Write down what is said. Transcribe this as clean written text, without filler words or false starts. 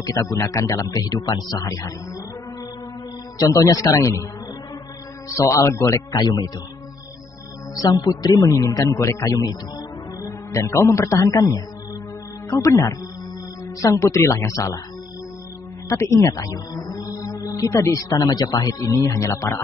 Kita gunakan dalam kehidupan sehari-hari. Contohnya sekarang ini, soal golek kayumu itu. Sang putri menginginkan golek kayumu itu, dan kau mempertahankannya. Kau benar, sang putrilah yang salah. Tapi ingat Ayu, kita di Istana Majapahit ini hanyalah para